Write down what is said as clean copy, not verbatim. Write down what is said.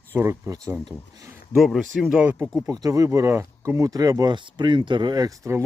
40%. Добре, всім вдалих покупок та вибора. Кому треба спринтер екстра.